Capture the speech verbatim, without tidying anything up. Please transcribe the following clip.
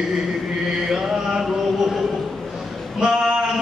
Aro.